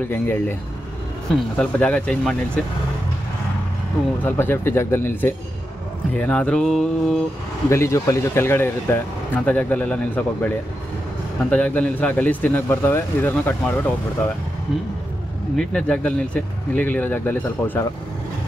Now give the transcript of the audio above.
ಹೆಂಗೆ ಹೇಳಿ, ಸ್ವಲ್ಪ ಜಾಗ ಚೇಂಜ್ ಮಾಡಿ ನಿಲ್ಲಿಸಿ, ಸ್ವಲ್ಪ ಸೇಫ್ಟಿ ಜಾಗದಲ್ಲಿ ನಿಲ್ಲಿಸಿ. ಏನಾದರೂ ಗಲೀಜು ಪಲೀಜು ಕೆಳಗಡೆ ಇರುತ್ತೆ, ಅಂಥ ಜಾಗದಲ್ಲೆಲ್ಲ ನಿಲ್ಸೋಕೆ ಹೋಗಬೇಡಿ. ಅಂಥ ಜಾಗದಲ್ಲಿ ನಿಲ್ಲಿಸ್ರೆ ಆ ಗಲೀಜು ತಿನ್ನೋಕೆ ಬರ್ತವೆ, ಇದನ್ನು ಕಟ್ ಮಾಡಿಬಿಟ್ಟು ಹೋಗ್ಬಿಡ್ತವೆ. ನೀಟ್ನೆಸ್ ಜಾಗದಲ್ಲಿ ನಿಲ್ಲಿಸಿ, ಇಲಿಗಳಿರೋ ಜಾಗದಲ್ಲಿ ಸ್ವಲ್ಪ ಹುಷಾರು.